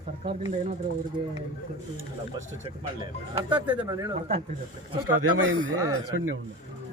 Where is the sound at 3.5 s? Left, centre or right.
Centre.